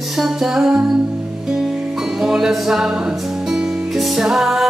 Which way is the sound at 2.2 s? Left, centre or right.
Centre.